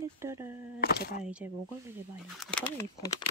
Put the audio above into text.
잎들은 제가 이제 먹을 일이 많이 없어서 이.